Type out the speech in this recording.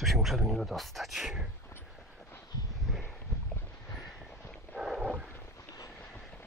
Tu się muszę do niego dostać.